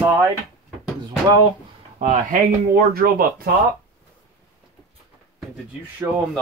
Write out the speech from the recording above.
Side as well. Hanging wardrobe up top. And did you show them the